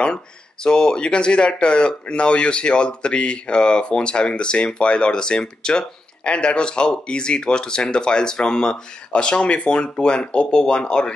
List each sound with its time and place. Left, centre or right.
0.7 s speech: left